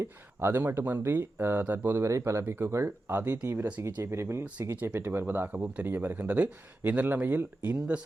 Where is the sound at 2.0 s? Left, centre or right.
Right.